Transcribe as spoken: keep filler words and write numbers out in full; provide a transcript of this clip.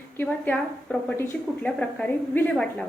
किंवा त्या प्रॉपर्टीची कुठल्या प्रकारे विल्हेवाट लावायची.